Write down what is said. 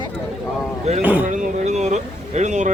700 700 700 700.